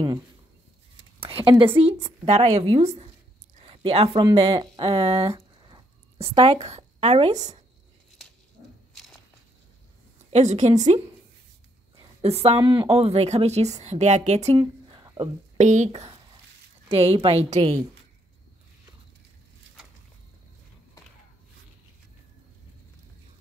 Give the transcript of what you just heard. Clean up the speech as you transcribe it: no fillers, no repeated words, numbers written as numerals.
And the seeds that I have used, they are from the Starke Ayres. As you can see, some of the cabbages, they are getting big day by day.